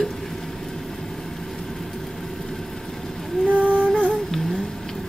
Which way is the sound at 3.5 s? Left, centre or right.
Right.